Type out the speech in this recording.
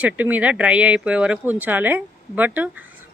చెట్టు మీద డ్రై అయిపోయే వరకు ఉంచాలి. బట్